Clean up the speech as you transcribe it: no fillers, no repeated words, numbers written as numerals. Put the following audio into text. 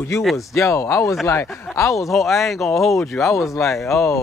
You was, yo, I was like, I ain't gonna hold you. I was like, oh.